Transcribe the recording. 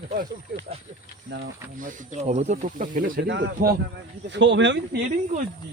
সবে তো টোপটা ফেলে সেটিং করছি। সবে আমি সেটিং করছি।